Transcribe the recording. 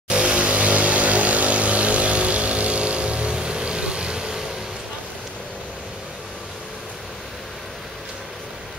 (no speech)